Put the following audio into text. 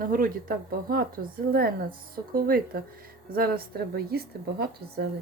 На городі так багато, зелена, соковита. Зараз треба їсти багато зелені.